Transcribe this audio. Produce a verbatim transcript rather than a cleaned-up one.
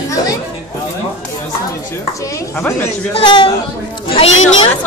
Nice to meet you. Have I met you before? Hello. Are you new?